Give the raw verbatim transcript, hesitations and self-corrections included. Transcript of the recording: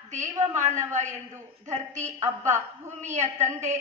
ದೇವಮಾನವ ಎಂದು, ಧರ್ತಿ ಅಬ್ಬ ಭೂಮಿಯ ತಂದೆ.